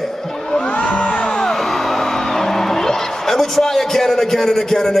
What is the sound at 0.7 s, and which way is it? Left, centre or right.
Music, left.